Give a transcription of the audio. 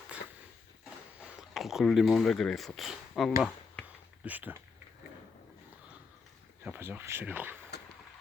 Kokulu limon ve greyfurt. Allah düştü. Yapacak bir şey yok.